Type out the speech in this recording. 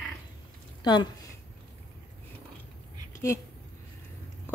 Toma. Aqui.